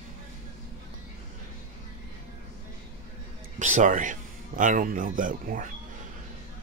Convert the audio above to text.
I'm sorry. I don't know that more.